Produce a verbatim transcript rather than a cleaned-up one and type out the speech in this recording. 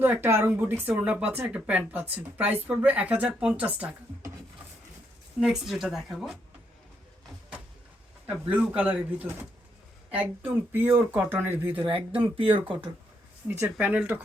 একটা আরং বুটিক্সের ওড়না পাচ্ছেন, একটা প্যান্ট পাচ্ছেন। প্রাইস পড়বে এক হাজার পঞ্চাশ টাকা। নেক্সট যেটা দেখাবো, একটা ব্লু কালারের ভিতরে, একদম পিওর কটনের ভিতরে, একদম পিওর কটন। নিচের প্যানেলটা।